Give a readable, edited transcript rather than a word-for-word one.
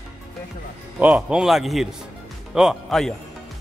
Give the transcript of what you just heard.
Fecha lá. Ó, vamos lá, guerreiros. Ó, aí, ó.